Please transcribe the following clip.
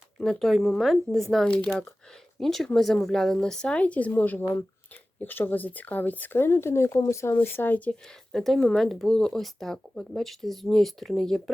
На той момент, не знаю, як в інших, ми замовляли на сайті, зможу вам, якщо вас зацікавить, скинути, на якому саме сайті. На той момент було ось так. От, бачите, з однієї сторони є.